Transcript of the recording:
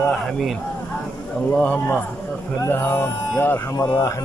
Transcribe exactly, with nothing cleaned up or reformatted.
الراحمين. اللهم اغفر لها يا أرحم الراحمين.